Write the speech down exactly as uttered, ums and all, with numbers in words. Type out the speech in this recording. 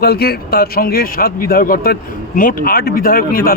কালকে তার সঙ্গে সাত বিধায়ক, অর্থাৎ মোট আট বিধায়ক নিয়ে তার।